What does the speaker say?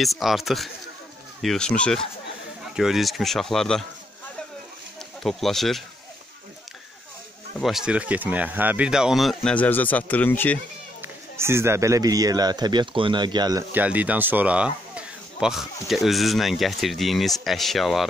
Biz artıq yığışmışıq. Gördüyünüz kimi uşaqlar da toplaşır. Başlayırıq getməyə. Hə, bir də onu nəzərinizə çatdırım ki, siz də belə bir yerlərə, təbiət qoynuna gəldikdən sonra bax, özünüzlə gətirdiyiniz əşyaları.